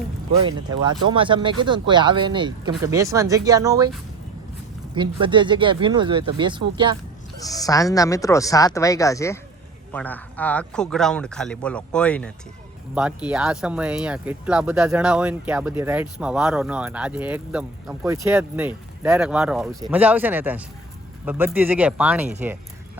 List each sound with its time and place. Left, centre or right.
0.4 s speech: centre
4.9 s speech: centre
7.4 s speech: centre